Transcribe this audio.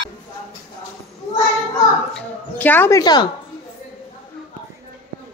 क्या बेटा?